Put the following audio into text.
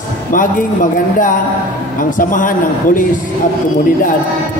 Maging maganda ang samahan ng pulis at komunidad.